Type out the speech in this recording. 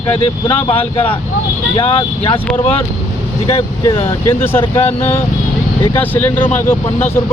कायदे पुन्हा बहाल करा. याचबरोबर जी काय केंद्र सरकारनं एका सिलेंडरमागं 50 रुपये.